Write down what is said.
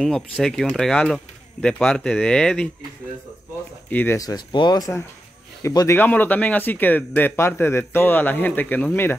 Un obsequio, un regalo de parte de Eddie. Y de su esposa. Y de su esposa. Y pues digámoslo también así que de parte de toda la gente que nos mira.